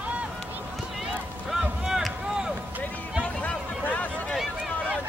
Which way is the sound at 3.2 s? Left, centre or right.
Left.